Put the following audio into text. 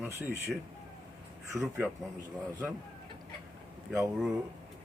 İçin şurup yapmamız lazım. Yavru.